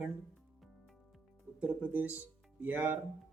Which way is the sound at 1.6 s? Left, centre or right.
Right.